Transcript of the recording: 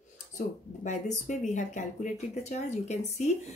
So by this way we have calculated the charge. You can see